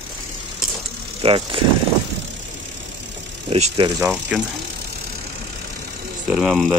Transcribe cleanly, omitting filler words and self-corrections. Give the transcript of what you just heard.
Так, эшиктери жабык экен. Сиздер менен мындай.